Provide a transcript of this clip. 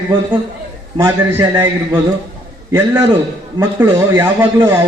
ಆಗಿರ್ಬೋದು, ಮಾದರಿ ಶಾಲೆ ಆಗಿರ್ಬೋದು, ಎಲ್ಲರೂ ಮಕ್ಕಳು ಯಾವಾಗಲೂ.